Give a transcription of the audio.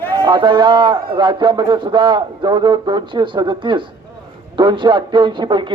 आता या राज्यामध्ये सुद्धा जवळजवळ 237, 288 पैकी.